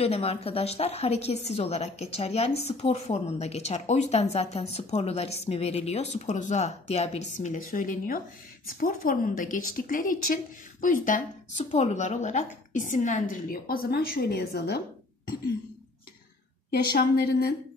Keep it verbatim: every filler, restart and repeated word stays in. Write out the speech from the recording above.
Dönem arkadaşlar hareketsiz olarak geçer. Yani spor formunda geçer. O yüzden zaten sporlular ismi veriliyor. Sporozoa diğer bir ismiyle söyleniyor. Spor formunda geçtikleri için bu yüzden sporlular olarak isimlendiriliyor. O zaman şöyle yazalım. Yaşamlarının